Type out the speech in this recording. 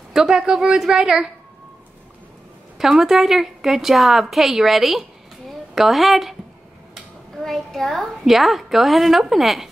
Go back over with Ryder. Come with Ryder. Good job. Okay, you ready? Yep. Go ahead. Right there? Yeah, go ahead and open it.